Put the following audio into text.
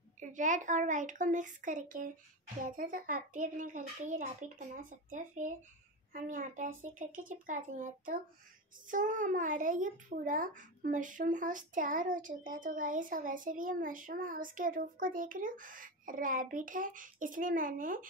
Red और white को mix करके किया था। तो आप भी अपने घर पे ये रैबिट बना सकते हो। फिर हम यहाँ पे ऐसे करके चिपका देंगे। तो हमारा ये पूरा मशरूम हाउस तैयार हो चुका है। तो गाइस अब वैसे भी ये मशरूम हाउस के रूफ को देख रहे हो, रैबिट है, इसलिए मैंने।